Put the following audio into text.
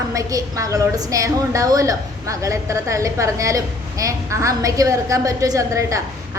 അമ്മയ്ക്ക് മകളോട് സ്നേഹം ഉണ്ടാവുമല്ലോ. മകൾ എത്ര തള്ളി പറഞ്ഞാലും ആ അമ്മയ്ക്ക് വെറുക്കാൻ പറ്റുമോ ചന്ദ്രേട്ടാ?